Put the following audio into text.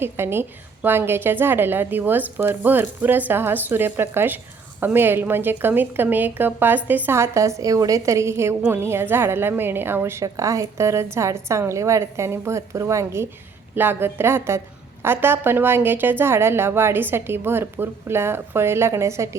ठिकाणी वांग्याच्या झाडाला दिवसभर भरपूर असा हा सूर्यप्रकाश मिळेल. म्हणजे कमीत कमी एक 5 ते 6 तास एवढे तरी हे ऊन या झाडाला मिळणे आवश्यक आहे, तरच झाड चांगले वाढते आणि भरपूर वांगी लागत राहतात. आता आपण वांग्याच्या झाडाला वाढीसाठी भरपूर फळे लागण्यासाठी.